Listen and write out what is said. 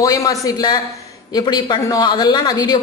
OMR சீட்ல எப்படி பண்ணணும் அதெல்லாம் நான் வீடியோ.